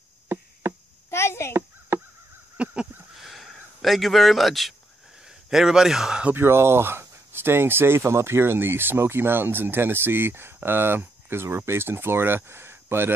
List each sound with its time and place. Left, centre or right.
0.3 s chop: right
1.1 s a sound: left
1.9 s honk: right
2.5 s honk: right
3.2 s a sound: centre
5.2 s a man's voice: centre
6.3 s speech: right